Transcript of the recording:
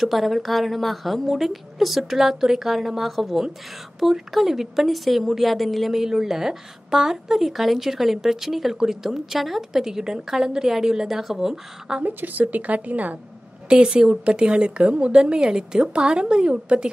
பரவல் காரணமாக முடங்கியுள்ள சுற்றுலாத்துறை காரணமாகவும் பொருட்களை விற்பனை செய்ய முடியாத நிலைமையிலுள்ள பாரம்பரிய கலைஞர்களின் பிரச்சினைகள் குறித்தும் ஜனாதிபதியுடன் கலந்துரையாடியுள்ளதாகவும் அமைச்சர் சுட்டிக்காட்டினார். தேசிய உற்பத்திகளுக்கு முதன்மை அளித்து பாரம்பரிய உற்பத்தி.